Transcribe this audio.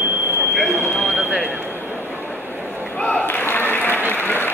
このまま出せる。